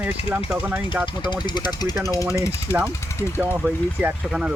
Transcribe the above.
এসেছিলাম তখন আমি গাছ মোটামুটি গোটা 20টা নেবো মনে এসেছিলাম, কিন্তু আমার হয়ে গিয়েছে 100খানার।